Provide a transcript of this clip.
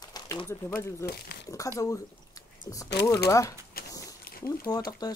ང་ཚོ་བོད་པ་དེ་ཚོ་ཁ་ཚ་བོ་དགའ་བོ་རེད་བ། ཕོ་བ་ཏག་ཏག་